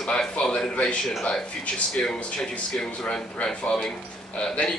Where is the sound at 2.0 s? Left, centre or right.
Centre.